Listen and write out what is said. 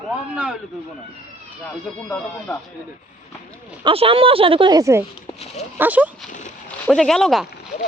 কম না হইলে তুইব না। কোনটা কোনটা? আসো আম্মু, আসো, কোথায় গেছে? আসো, ওই যে গেল গা।